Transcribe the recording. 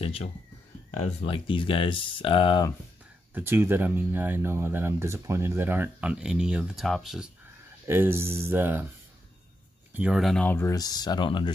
Potential as like these guys. The two that I mean, I know that I'm disappointed that aren't on any of the tops is Yordan Alvarez. I don't understand.